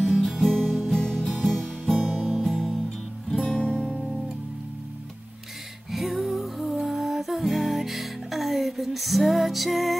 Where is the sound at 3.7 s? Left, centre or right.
Centre.